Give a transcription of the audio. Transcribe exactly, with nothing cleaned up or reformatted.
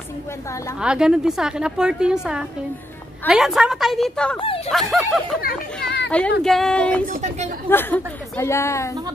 fifty lang. Ah, ganun din sa akin. Ah, forty yung sa akin. Ayan, sama tayo dito. Ayan, guys. Ayan.